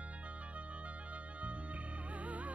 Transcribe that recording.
(no speech)